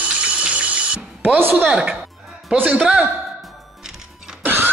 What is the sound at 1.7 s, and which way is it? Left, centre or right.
Speech, centre.